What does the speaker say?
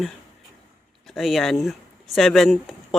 Ayan, 7.